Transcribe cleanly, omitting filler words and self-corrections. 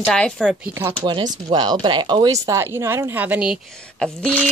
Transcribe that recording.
Die for a peacock one as well, but I always thought, you know, I don't have any of these.